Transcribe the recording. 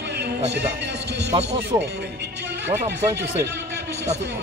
like that. But also, what I'm trying to say, that.